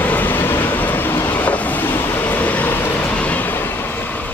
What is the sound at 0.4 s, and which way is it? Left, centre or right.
Vehicle, left.